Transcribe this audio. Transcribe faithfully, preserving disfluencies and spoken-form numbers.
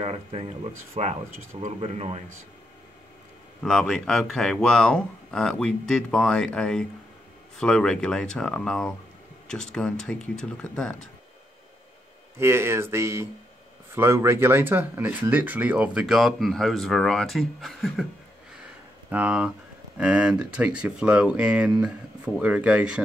Thing. It looks flat with just a little bit of noise. Lovely. Okay, well, uh, we did buy a flow regulator, and I'll just go and take you to look at that. Here is the flow regulator, and it's literally of the garden hose variety. uh, and it takes your flow in for irrigation.